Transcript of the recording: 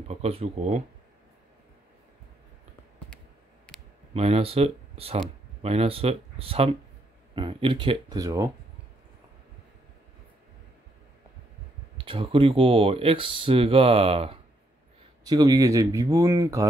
바꿔주고 마이너스 3, 마이너스 3 이렇게 되죠. 자, 그리고 x가 지금 이게 이제 미분